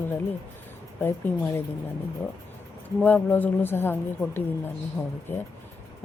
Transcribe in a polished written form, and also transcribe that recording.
ಕಲರಲ್ಲಿ ಪೈಪಿಂಗ್ ಮಾಡಿದ್ದೀನಿ ನಾನಿದು. ತುಂಬ ಬ್ಲೌಸ್ಗಳು ಸಹ ಹಂಗೆ ಕೊಟ್ಟಿದ್ದೀನಿ ನಾನು ಅವ್ರಿಗೆ.